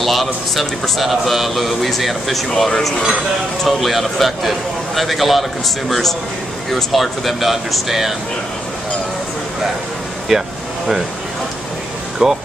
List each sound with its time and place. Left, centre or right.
0.0 s a man's voice: centre
10.3 s a man's voice: centre
12.2 s speech: right